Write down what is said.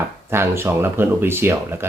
ทางช่องลำเพลิน Official แล้วก็